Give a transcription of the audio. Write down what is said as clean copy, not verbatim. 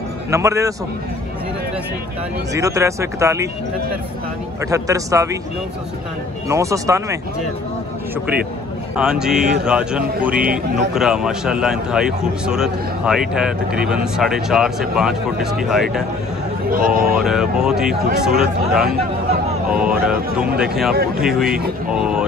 Number दे दसो। 0341 0341 7827 7827 997। शुक्रिया। हाँ जी, राजनपुरी नुकरा माशाल्लाह इंतहाई खूबसूरत हाइट है, तकरीबन 4.5 से 5 फुट इसकी हाइट है और बहुत ही खूबसूरत रंग और दुम देखें आप उठी हुई और।